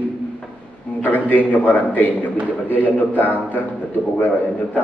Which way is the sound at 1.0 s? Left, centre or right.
Left.